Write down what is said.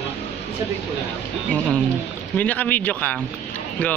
Sabihin ko na lang. May naka-video ka. Go.